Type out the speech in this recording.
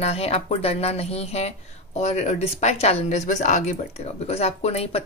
है, आपको डरना नहीं है और डिस्पाइट चैलेंजेस बस आगे बढ़ते रहो, because आपको नहीं पता।